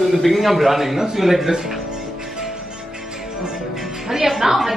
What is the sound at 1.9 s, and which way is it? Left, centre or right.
Music, right.